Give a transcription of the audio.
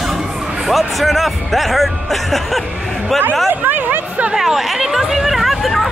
Well, sure enough, that hurt. But not. I hit my head somehow, and it doesn't even have the normal.